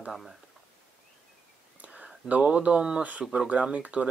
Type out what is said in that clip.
Dôvodom sú programy, ktoré